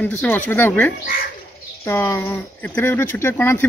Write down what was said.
ଏମିତି ସବୁ ଅସୁବିଧା ହୁଏ। ତ ଏଥିରେ ଗୋଟେ ଛୋଟିଆ କଣା ଥିବ।